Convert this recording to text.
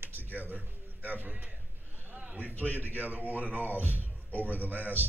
Together, ever. We've played together on and off over the last